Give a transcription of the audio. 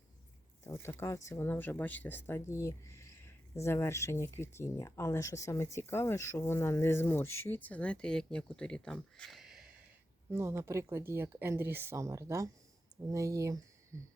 Та отака це вона вже, бачите, в стадії завершення квітіння. Але що саме цікаве, що вона не зморщується, знаєте, як некоторі там, ну, на прикладі, як Ендрі Саммер, да? У неї.